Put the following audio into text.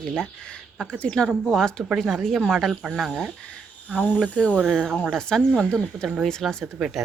இல்லை. பக்கத்து வீட்டிலாம் ரொம்ப வாஸ்துப்படி நிறைய மாடல் பண்ணாங்க. அவங்களுக்கு அவங்களோட சன் வந்து 32 வயசுலாம் செத்து போயிட்டார்.